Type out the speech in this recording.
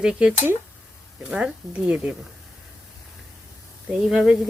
রেখেছি, এবার দিয়ে দেব। তো এইভাবে যদি